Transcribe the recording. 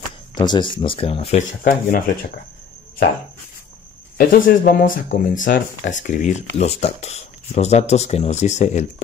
Entonces nos queda una flecha acá y una flecha acá. Sale. Entonces vamos a comenzar a escribir los datos. Los datos que nos dice el